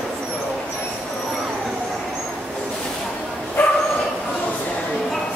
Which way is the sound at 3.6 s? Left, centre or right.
Left.